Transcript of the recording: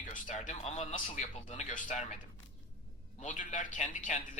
Gösterdim ama nasıl yapıldığını göstermedim. Modüller kendi kendilerine.